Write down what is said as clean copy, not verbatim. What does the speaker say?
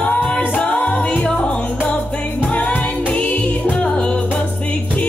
Of your love, they remind me of us. They keep.